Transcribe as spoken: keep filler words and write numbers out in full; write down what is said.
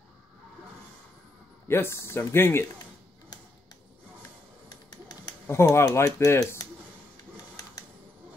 Yes, I'm getting it. Oh, I like this.